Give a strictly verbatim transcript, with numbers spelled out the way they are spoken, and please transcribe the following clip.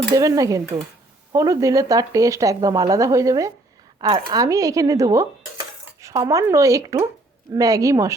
দেবেন না কিন্তু, হলুদ দিলে তার টেস্ট একদম আলাদা হয়ে যাবে। আর আমি এখানে দেবো সামান্য একটু ম্যাগি মশলা।